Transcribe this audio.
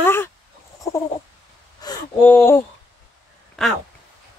โอ้ อ้าว